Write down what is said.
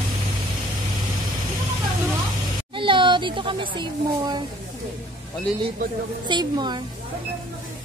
Hello, dito kami Save More. Malilipat kami. Save More.